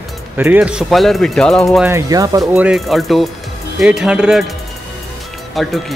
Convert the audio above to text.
Rear spoiler भी डाला हुआ है। यहाँ पर और एक अल्टो 800, अल्टो की।